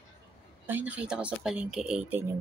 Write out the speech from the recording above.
Ay, nakita ko sa palengke 18 yung